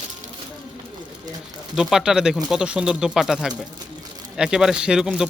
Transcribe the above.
দোপাট্টাটা দেখুন কত সুন্দর দোপাট্টা থাকবে, একেবারে সেরকম।